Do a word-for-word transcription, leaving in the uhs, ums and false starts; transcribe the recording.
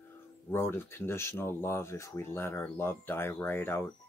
Road of conditional love, if we let our love die right out.